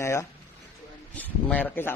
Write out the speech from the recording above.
Ya. Mereknya.